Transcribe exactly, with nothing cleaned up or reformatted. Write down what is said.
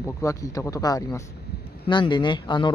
僕は聞いたことがあります。なんでね、あの。